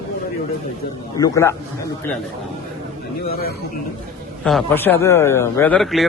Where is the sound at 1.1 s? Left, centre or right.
Centre.